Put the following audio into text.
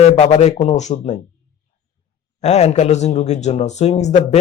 বাবারে কোনো ওষুধ নেই। হ্যাঁ, অ্যানকাইলোজিং রোগীর জন্য swing is the.